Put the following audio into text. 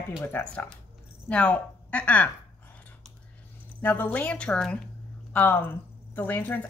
Happy with that stuff. Now, Now the lantern, the lanterns,